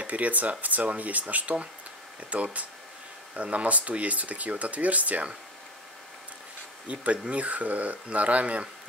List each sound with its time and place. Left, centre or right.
0.0 s speech: right
6.9 s speech: right